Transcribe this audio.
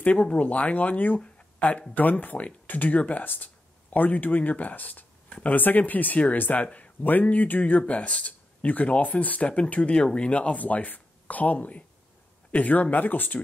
They were relying on you at gunpoint to do your best. Are you doing your best? Now, the second piece here is that when you do your best, you can often step into the arena of life calmly. If you're a medical student,